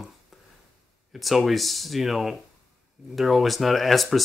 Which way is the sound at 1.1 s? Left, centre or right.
Centre.